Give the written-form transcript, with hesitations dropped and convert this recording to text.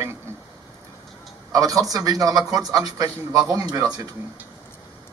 Denken. Aber trotzdem will ich noch einmal kurz ansprechen, warum wir das hier tun.